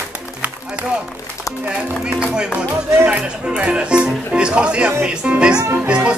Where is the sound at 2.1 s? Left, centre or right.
Right.